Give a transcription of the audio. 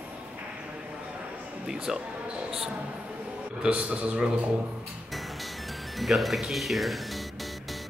These are awesome. This is really cool. Got the key here.